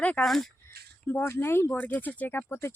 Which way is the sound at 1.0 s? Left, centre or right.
Left.